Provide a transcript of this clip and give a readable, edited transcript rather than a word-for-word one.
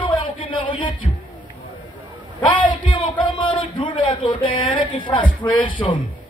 Oweko kineko Yecu. Ka itimo kamano, Judas odene ki frustration.